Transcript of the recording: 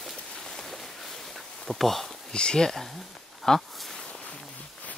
Bỏ bỏ, sieqv. Hả?